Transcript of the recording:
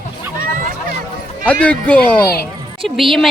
అదిగో. బియ్యం.